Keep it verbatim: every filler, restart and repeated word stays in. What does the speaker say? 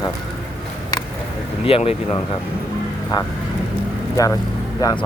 ครับ เลี่ยงเลยพี่น้องครับ ผัก ย่างย่าง.